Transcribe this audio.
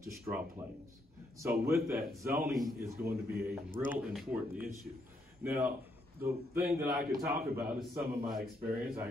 to Straw Plains. So with that, zoning is going to be a real important issue. Now, the thing that I could talk about is some of my experience. I